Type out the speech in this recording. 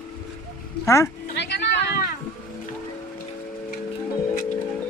Ha? Sakay ka na!